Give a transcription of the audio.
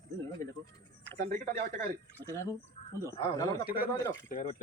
സെന്ററിൽ കിട്ടാതെ ഒറ്റക്കാര്. ആ, ഒരാളെ സപ്പോർട്ട് ചെയ്താൽ മതിയല്ലോ.